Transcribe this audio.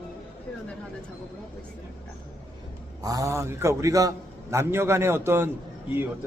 표현을 하는 작업을 하고 있습니다. 아, 그러니까 우리가 남녀 간의 어떤.